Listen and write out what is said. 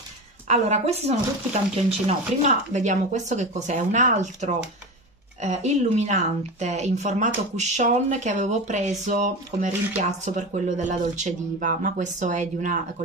Allora, questi sono tutti campioncini. No, prima vediamo questo che cos'è. Un altro illuminante in formato cushion che avevo preso come rimpiazzo per quello della Dolce Diva, ma questo è di una